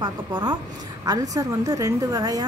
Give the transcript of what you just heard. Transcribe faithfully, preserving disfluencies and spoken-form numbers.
பார்க்க போகிறோம். அல்சர் வந்து ரெண்டு வகையாக.